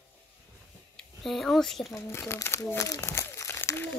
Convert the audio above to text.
Man, I don't skip on the food.